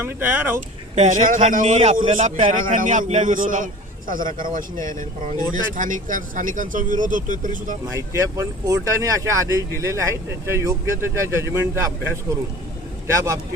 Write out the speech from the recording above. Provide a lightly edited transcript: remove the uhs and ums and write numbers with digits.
आम्ही तयार आहोत. प्यारे खाननी आपल्या विरोधात साजरा करावा अशी न्यायालयाने परवानगी दिली. स्थानिकांचा विरोध होतोय तरी सुद्धा. माहिती आहे, पण कोर्टाने असे आदेश दिलेले आहेत. त्याच्या योग्य ते त्या जजमेंटचा अभ्यास करून त्या बाबतीत.